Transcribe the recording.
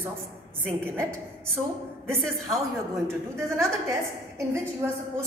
Of zinc in it. So this is how you are going to do. There's another test in which you are supposed